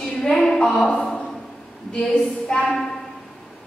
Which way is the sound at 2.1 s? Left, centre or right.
Centre.